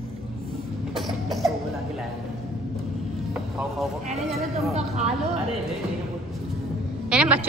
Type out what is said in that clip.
तो वो लाके लाया। खाओ खाओ खाओ। अरे चलो तुम तो खा लो। अरे। मैंने बच्चों।